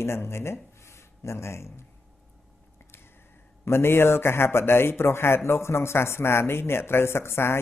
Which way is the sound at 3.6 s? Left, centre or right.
Left.